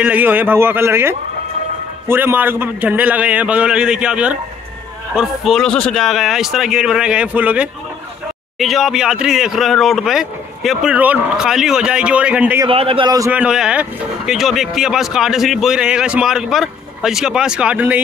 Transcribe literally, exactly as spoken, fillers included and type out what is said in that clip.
लगे हुए हैं भगवा कलर के, पूरे मार्ग पर झंडे लगे हैं भगवा कलर के। देखिए आप इधर, और फूलों से सजाया गया है, इस तरह गेट बनाए गए हैं फूलों के। ये जो आप यात्री देख रहे हैं रोड पे, ये पूरी रोड खाली हो जाएगी और एक घंटे के बाद अभी अनाउंसमेंट होया है कि जो व्यक्ति के पास कार्ड है सिर्फ वही रहेगा इस मार्ग पर, और जिसके पास कार्ड नहीं।